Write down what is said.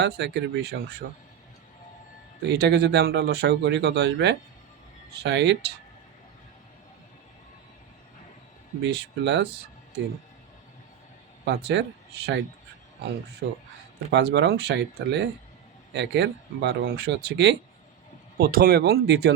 1-এর 20 অংশ। তো এটাকে যদি আমরা লসাগু করি কত আসবে? 60 20 প্লাস 3, 5-এর 60 অংশ। তাহলে 5 12 60, তাহলে 1-এর 12 অংশ হচ্ছে কি প্রথম এবং দ্বিতীয়।